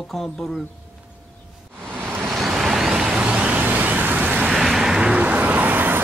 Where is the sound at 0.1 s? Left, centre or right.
Centre.